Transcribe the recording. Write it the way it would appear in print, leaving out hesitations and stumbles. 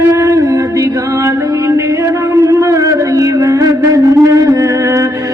அதிகாலை நேரம் மறைவதென்ன?